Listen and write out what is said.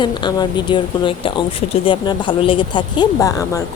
আমার ভিডিওর কোনো একটা অংশ যদি আপনার ভালো লেগে থাকে বা আমার।